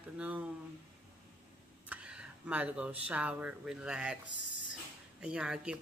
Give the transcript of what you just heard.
Afternoon. I'm about to go shower, relax, and y'all get